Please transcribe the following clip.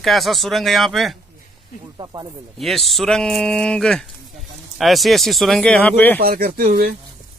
कैसा सुरंग है यहाँ पे, ये सुरंग, ऐसी ऐसी सुरंगें यहाँ पे पार करते हुए।